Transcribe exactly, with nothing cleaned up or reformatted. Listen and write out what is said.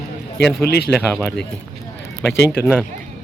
এখান পুলিশ লেখা আবার দেখি। বাচ্চাই তো না।